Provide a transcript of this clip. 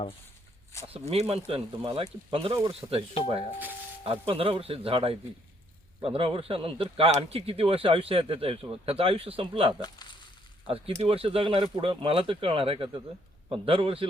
असं मी म्हणतोय ना तुम्हाला की 15 वर्षाचा हिशोब आहे. आज 15 वर्ष झाड आहे ती. 15 वर्षानंतर का आणखी किती वर्ष आयुष्य आहे त्याच्या हिशोबात? त्याचं आयुष्य संपलं आता. आज किती वर्ष जगणार आहे पुढं मला तर कळणार आहे का त्याचं? पण दरवर्षी.